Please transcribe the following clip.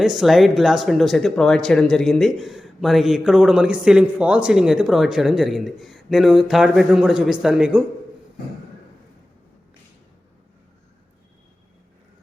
Slide glass Windows అయితే provide చేయడం జరిగింది. మనకి ఇక్కడ కూడా మనకి ceiling, fall ceiling అయితే ప్రొవైడ్ చేయడం జరిగింది. నేను థర్డ్ బెడ్రూమ్ కూడా చూపిస్తాను మీకు.